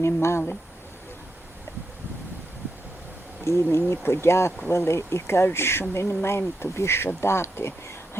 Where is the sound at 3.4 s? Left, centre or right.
Left.